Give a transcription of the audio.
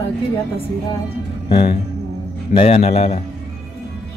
Akili hata silali. Eh. Na yeye analala.